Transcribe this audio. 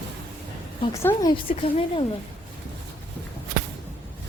Baksana, hepsi kameralı.